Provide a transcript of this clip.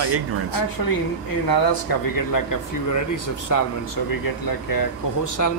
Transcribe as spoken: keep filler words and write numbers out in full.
My ignorance. Actually, in, in Alaska, we get like a few varieties of salmon. So we get like a coho salmon.